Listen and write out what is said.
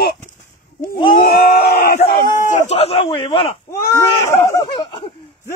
我操！这抓上尾巴了！哇！